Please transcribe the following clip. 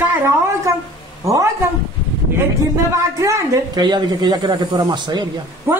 Cara, oigan, oigan, el chisme va grande. Que ella dice que ella creía que tú eras más seria.